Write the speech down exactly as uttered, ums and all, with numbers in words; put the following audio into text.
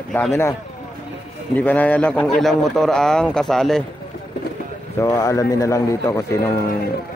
Dami na. Hindi pa na alam kung ilang motor ang kasali. So alamin na lang dito kung sinong.